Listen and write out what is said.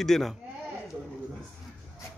Dey now.